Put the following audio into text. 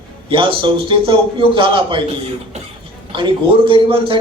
या संस्थेचा उपयोग झाला पाहिजे आणि गोरगरिबांसाठी.